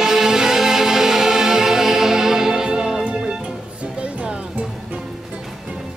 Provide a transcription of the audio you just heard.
Juventud Sicaína.